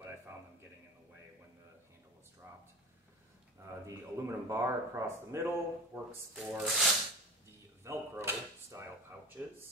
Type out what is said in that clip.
But I found them getting in the way when the handle was dropped. The aluminum bar across the middle works for the Velcro style pouches.